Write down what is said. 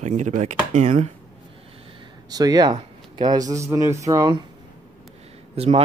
If I can get it back in. So yeah, guys, this is the new throne. This is my